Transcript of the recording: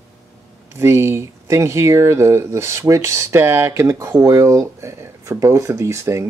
The thing here, the switch stack and the coil for both of these things.